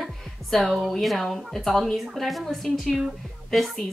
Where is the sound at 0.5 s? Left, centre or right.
Centre.